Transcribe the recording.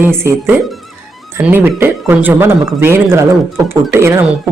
சேர்த்து தண்ணி விட்டு கொஞ்சமாக நமக்கு வேணுங்கிற அளவு உப்பு போட்டு, ஏன்னா நம்ம உப்பு